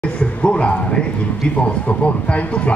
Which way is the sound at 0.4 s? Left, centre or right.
Centre.